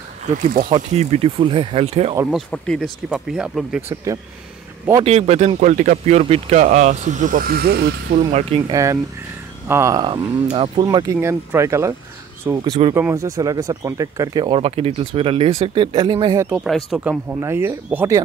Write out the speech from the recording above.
जो कि बहुत ही ब्यूटीफुल है, हेल्थ है, ऑलमोस्ट 40 डेज की पपी है, आप लोग देख सकते हैं। बहुत ही एक बेहतरीन क्वालिटी का प्योर ब्रीड का Shih Tzu puppies है with full marking and tri colour. So किसी को रिक्वायरमेंट है सेलर के साथ कांटेक्ट करके और बाकी डिटेल्स वगैरह ले सकते हैं। दिल्ली में है तो प्राइस तो कम होना ही है। बहुत ही।